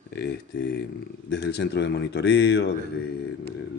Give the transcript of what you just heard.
Desde el centro de monitoreo, desde